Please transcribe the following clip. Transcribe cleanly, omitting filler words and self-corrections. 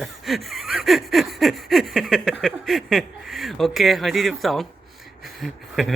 โอเควันที่12